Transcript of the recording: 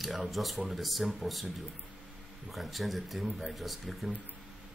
I'll just follow the same procedure. You can change the theme by just clicking.